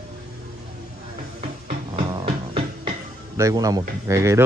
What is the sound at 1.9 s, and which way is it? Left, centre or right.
Music, right.